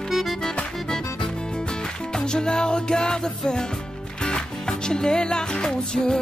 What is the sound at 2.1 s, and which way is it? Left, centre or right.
Music, left.